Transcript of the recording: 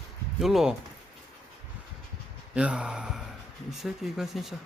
욜로. 야, 이 새끼 이거 진짜.